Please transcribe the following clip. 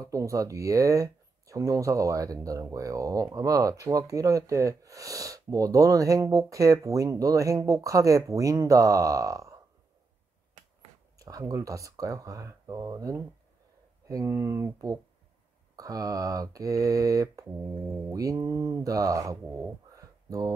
동사 뒤에 형용사가 와야 된다는 거예요. 아마 중학교 1학년 때 뭐 너는 행복하게 보인다. 자, 한글로 다 쓸까요? 아, 너는 행복하게 보인다 하고.